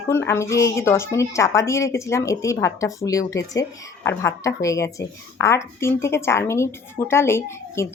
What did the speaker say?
দেখুন, আমি যে এই যে 10 মিনিট চাপা দিয়ে রেখেছিলাম, এতেই ভাতটা ফুলে উঠেছে আর ভাতটা হয়ে গেছে। আর 3 থেকে 4 মিনিট ফুটালেই কিন্তু।